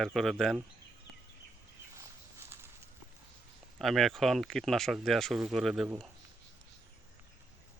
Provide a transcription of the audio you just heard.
করে দেন। আমি এখন কীটনাশক দেওয়া শুরু করে দেব।